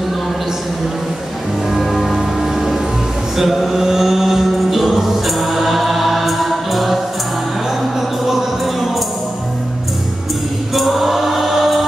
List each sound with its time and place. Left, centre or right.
1.7 s music: centre
8.3 s music: centre
10.7 s choir: centre